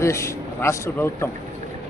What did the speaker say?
ఆంధ్రప్రదేశ్ రాష్ట్ర ప్రభుత్వం.